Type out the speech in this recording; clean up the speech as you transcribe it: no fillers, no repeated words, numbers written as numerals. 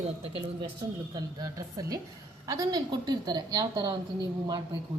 ಇರುತ್ತೆ ಕೆಲವೊಂದು ವೆಸ್ಟರ್ನ್ ಲುಕ್ಕಲ್ಲಿ ಡ್ರೆಸ್ಸಲ್ಲಿ. ಅದನ್ನು ಇಲ್ಲಿ ಕೊಟ್ಟಿರ್ತಾರೆ, ಯಾವ ಥರ ಅಂತ ನೀವು ಮಾಡಬೇಕು.